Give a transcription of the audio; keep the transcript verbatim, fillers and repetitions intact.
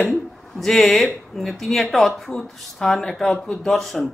যে তিনি একটা অদ্ভুত স্থান, একটা অদ্ভুত দর্শন।